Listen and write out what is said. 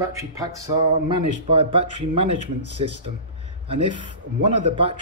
Battery packs are managed by a battery management system, and if one of the